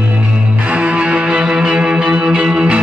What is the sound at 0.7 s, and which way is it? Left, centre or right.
Music, right.